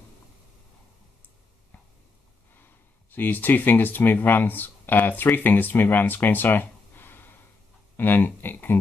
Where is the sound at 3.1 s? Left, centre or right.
Left.